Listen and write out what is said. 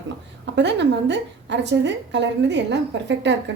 அப்போ தான் நம்ம வந்து அரைச்சது கலர்னது எல்லாம் பர்ஃபெக்டாக இருக்கு.